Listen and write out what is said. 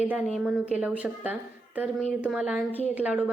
बेदाणे, मनुके लावू शकता. तर मी तुम्हाला आणखी एक लाडू.